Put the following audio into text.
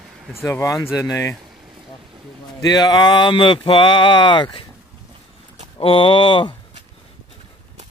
Ist ja Wahnsinn, ey. Der arme Park. Oh.